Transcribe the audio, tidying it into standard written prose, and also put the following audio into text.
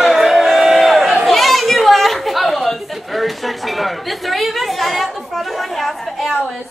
Yeah, you were. I was. Very sexy though. The three of us sat out the front of my house for hours.